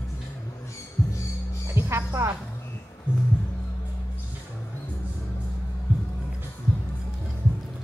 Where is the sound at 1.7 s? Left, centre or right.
Right.